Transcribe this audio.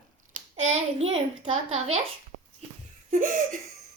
Nie wiem kto to, wiesz?